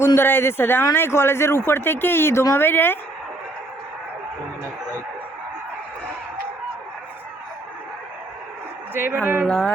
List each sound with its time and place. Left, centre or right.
0.2 s speech: left
8.9 s speech: right
9.5 s speech: centre